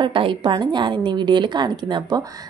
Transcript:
ടൈപ്പാണ് ഞാൻ ഇന്ന് ഈ വീഡിയോയിൽ കാണിക്കുന്നത്. അപ്പോൾ